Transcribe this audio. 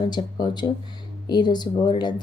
చెప్పుకోవచ్చు. ఈరోజు బోలెడంత.